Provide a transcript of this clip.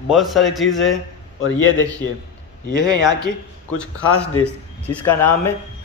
बहुत सारी चीज़ें। और ये देखिए, ये है यहाँ की कुछ खास डिश जिसका नाम है।